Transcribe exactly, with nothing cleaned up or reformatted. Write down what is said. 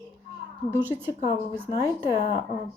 Дуже цікаво, ви знаєте,